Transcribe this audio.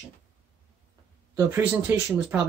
The presentation was probably